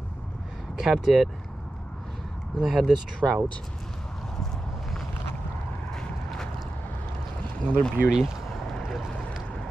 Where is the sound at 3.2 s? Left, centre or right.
Right.